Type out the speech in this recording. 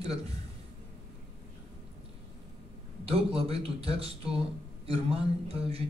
Kad daug labai tų tekstų ir man, pavyzdžiui,